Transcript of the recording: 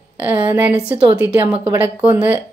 നനച്ച് തോത്തിയിട്ട് നമുക്ക് ഇവിടെയൊക്കെ ഒന്ന്